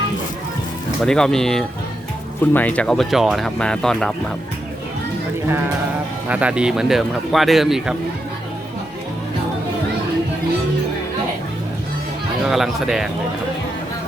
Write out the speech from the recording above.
วันนี้ก็มี คุณใหม่จากอบจนะครับ มาต้อนรับนะครับ สวัสดีครับ หน้าตาดีเหมือนเดิมครับกว่าเดิมอีกครับ นี่ก็กำลังแสดงเลยนะครับ